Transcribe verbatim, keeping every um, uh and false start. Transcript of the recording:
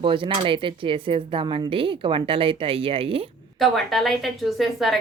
భోజనాలు అయితే చేసేద్దామండి. ఇక వంటలు అయితే అయ్యాయి. ఇక వంటలు అయితే చూసేస్తారు.